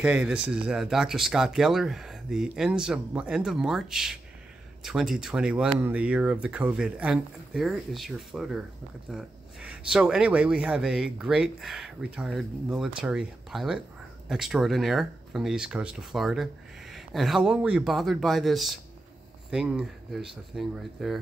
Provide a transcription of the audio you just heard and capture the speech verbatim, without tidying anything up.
Okay, this is uh, Doctor Scott Geller, the ends of, end of March twenty twenty-one, the year of the COVID. And there is your floater. Look at that. So anyway, we have a great retired military pilot extraordinaire from the East Coast of Florida. And how long were you bothered by this thing? There's the thing right there.